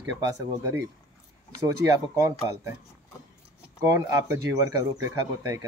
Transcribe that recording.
के पास है वो गरीब। सोचिए आपको कौन पालता है, कौन आपके जीवन का रूपरेखा को तय।